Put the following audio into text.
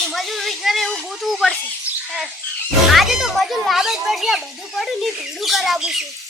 મજૂરી કરે એવું ગોતવું પડશે. આજે તો મજૂર લાવવા જ પડશે. આ બધું પડ્યું ને ભેળું કરાવવું છે.